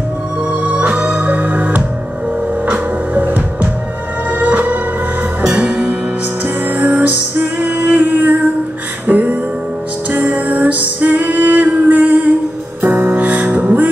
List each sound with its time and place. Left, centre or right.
0.5 s music: right
0.8 s music: right
3.2 s music: right
5.4 s music: centre
6.4 s music: right